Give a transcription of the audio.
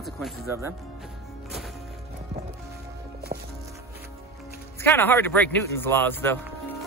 Consequences of them. It's kind of hard to break Newton's laws, though.